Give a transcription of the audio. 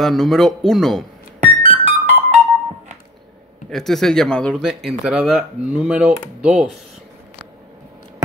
Número 1. Este es el llamador de entrada número 2.